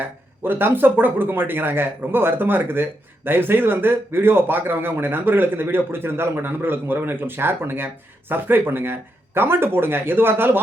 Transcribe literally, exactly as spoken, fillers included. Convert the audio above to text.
ஒரு தம்ஸ் அப் கூட கொடுக்க மாட்டேங்கிறாங்க. ரொம்ப வருத்தமாக இருக்குது. தயவு செய்து வந்து வீடியோவை பார்க்குறவங்க உங்களுடைய நண்பர்களுக்கு இந்த வீடியோ பிடிச்சிருந்தால் உங்கள் நண்பர்களுக்கும் உறவினர்களுக்கும் ஷேர் பண்ணுங்க, சப்ஸ்கிரைப் பண்ணுங்க, கமெண்ட் போடுங்க. எதுவாக இருந்தாலும்.